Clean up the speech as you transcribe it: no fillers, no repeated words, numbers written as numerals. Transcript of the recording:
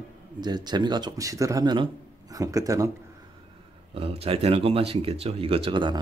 이제 재미가 조금 시들하면은 그때는 잘 되는 것만 심겠죠. 이것저것 안.